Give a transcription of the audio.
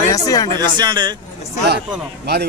SC అండి. SC అండి. మాది.